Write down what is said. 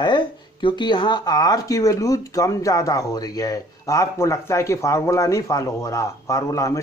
है, क्योंकि यहाँ आर की वैल्यू कम ज़्यादा हो रही है। आपको लगता है कि फार्मूला नहीं फॉलो हो रहा, फार्मूला हमेशा।